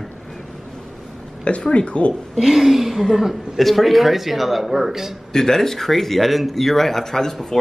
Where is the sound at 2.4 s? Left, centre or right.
Centre.